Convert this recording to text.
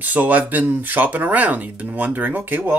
So I've been shopping around. You've been wondering, okay, well,